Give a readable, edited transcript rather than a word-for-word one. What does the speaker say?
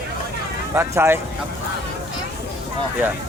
รักชัย Yeah.